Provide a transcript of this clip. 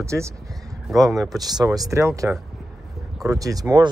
Крутить. Главное, по часовой стрелке. Крутить можно.